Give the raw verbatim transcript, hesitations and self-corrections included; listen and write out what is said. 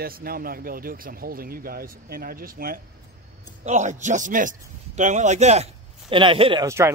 This now I'm not gonna be able to do it because I'm holding you guys. And I just went, oh, I just missed. But I went like that and I hit it. I was trying.